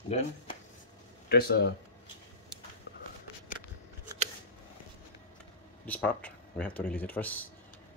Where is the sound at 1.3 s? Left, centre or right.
Left.